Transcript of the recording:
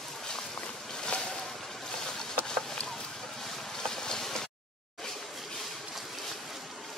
(no speech)